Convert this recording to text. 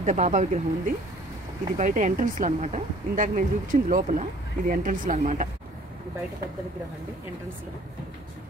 పెద్ద బాబా విగ్రహం ఉంది. ఇది బయట ఎంట్రన్స్లో అనమాట. ఇందాక మేము చూపించింది లోపల, ఇది ఎంట్రన్స్లో అనమాట. ఇది బయట పెద్ద విగ్రహం అండి ఎంట్రన్స్లో.